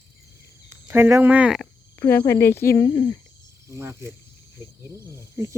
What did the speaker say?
เพิ่นลงมาเพื่อเพิ่นได้กิน ลงมาเพื่อได้กิน ได้กิ